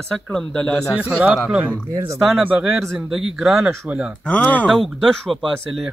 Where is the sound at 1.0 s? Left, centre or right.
Centre.